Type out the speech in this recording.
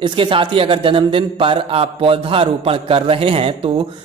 इसके साथ ही अगर जन्मदिन पर आप पौधारोपण कर रहे हैं तो